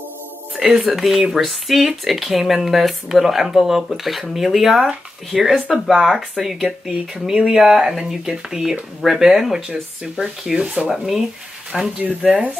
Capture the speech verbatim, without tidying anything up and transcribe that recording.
This is the receipt. It came in this little envelope with the camellia. Here is the box. So you get the camellia and then you get the ribbon, which is super cute. So let me undo this.